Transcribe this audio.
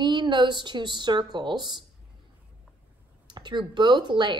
Those two circles through both layers.